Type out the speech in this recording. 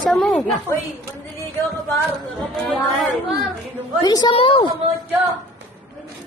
Bilisan mo. Uy, mandiligaw ka, par. Bilisan mo. Kamocho.